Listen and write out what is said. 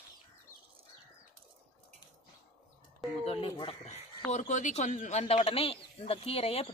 முதல்ல போடக்கூடாது. ஒரு கொதி வந்த உடனே இந்த கீரையை.